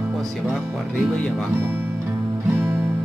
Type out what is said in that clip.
Hacia abajo, arriba y abajo.